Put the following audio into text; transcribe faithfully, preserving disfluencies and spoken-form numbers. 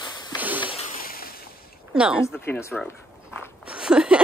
No. Here's the penis rope.